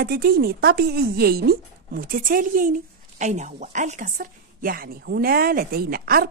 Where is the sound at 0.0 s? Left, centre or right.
Right.